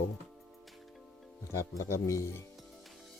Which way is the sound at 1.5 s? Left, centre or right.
Left.